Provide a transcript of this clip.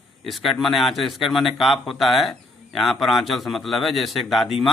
Skirt माने आंचल, skirt माने काफ होता है, यहाँ पर आंचल से मतलब है जैसे एक दादी माँ।